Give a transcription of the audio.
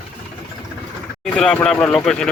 મિત્રો, આપણે આપણા લોકેશન.